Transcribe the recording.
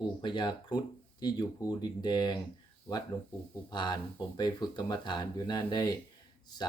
ปู่พญาครุฑที่อยู่ภูดินแดง วัดหลวงปู่ภูพาน ผมไปฝึกกรรมฐานอยู่นั่นได้